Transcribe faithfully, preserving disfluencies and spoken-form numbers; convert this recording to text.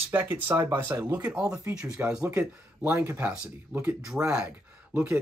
Spec it side by side. Look at all the features, guys. Look at line capacity. Look at drag. Look at